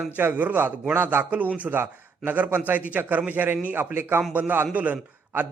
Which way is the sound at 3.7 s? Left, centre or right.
Right.